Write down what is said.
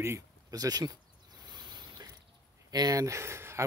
Position. And I